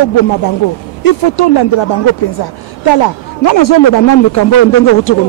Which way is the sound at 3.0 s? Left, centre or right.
Left.